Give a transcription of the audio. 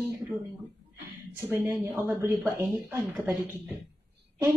Seminggu, 2 minggu. Sebenarnya Allah boleh buat anytime kepada kita.